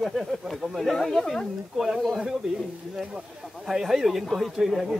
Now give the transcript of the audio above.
喂，咁咪你去嗰邊唔過癮過去嗰邊唔靚喎，係喺度影過去最靚。